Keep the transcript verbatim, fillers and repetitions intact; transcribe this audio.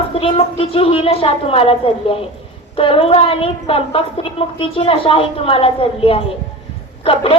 स्त्रीमुक्तीची ही नशा तुम्हाला चढली आहे. तुरुंग आणि पंपक स्त्रीमुक्तीची नशा ही तुम्हाला चढली आहे. कपडे.